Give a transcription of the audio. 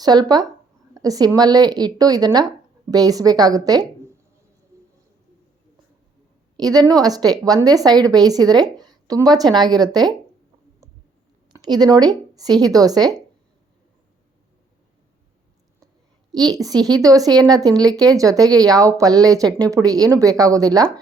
ಸ್ವಲ್ಪ ಸಿಮ್ಮಲ್ಲೇ ಇಟ್ಟು ಇದನ್ನು ಬೇಯಿಸಬೇಕಾಗುತ್ತೆ. ಇದನ್ನು ಅಷ್ಟೇ ಒಂದೇ ಸೈಡ್ ಬೇಯಿಸಿದರೆ ತುಂಬ ಚೆನ್ನಾಗಿರುತ್ತೆ. ಇದು ನೋಡಿ ಸಿಹಿ ದೋಸೆ. ಈ ಸಿಹಿ ದೋಸೆಯನ್ನು ತಿನ್ನಲಿಕ್ಕೆ ಜೊತೆಗೆ ಯಾವ ಪಲ್ಯ, ಚಟ್ನಿ ಪುಡಿ ಏನು ಬೇಕಾಗೋದಿಲ್ಲ.